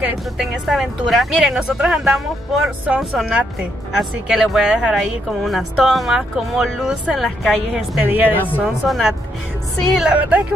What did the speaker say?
Que disfruten esta aventura. Miren, nosotros andamos por Sonsonate, así que les voy a dejar ahí como unas tomas, cómo lucen las calles este día de Sonsonate. Sí, la verdad es que